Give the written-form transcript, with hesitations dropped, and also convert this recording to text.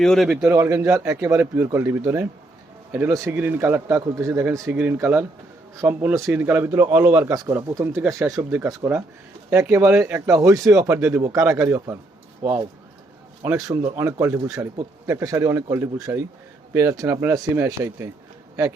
পিওরের ভিতরে অর্গেঞ্জার, একেবারে পিওর কোয়ালিটির ভিতরে। এটা হলো সি গ্রিন কালারটা খুলতেছি, দেখেন sea green colour, সম্পূর্ণ sea green colour ভিতরে অল ওভার কাজ করা, প্রথম থেকে শেষ অবধি কাজ করা। একেবারে একটা হইচই অফার দিয়ে দেবো, কারাকারি অফার। ওয়াও, অনেক সুন্দর, অনেক কোয়ালিটিফুল শাড়ি, প্রত্যেকটা শাড়ি অনেক কোয়ালিটিফুল শাড়ি পেয়ে যাচ্ছেন আপনারা সিমা শাড়িতে।